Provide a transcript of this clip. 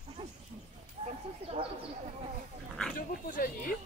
Už jdou po pořadí?